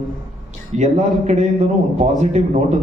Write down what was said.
ಎಲ್ಲರ ಕಡೆಯಿಂದನೂ ಒಂದು ಪಾಸಿಟಿವ್ ನೋಟ್.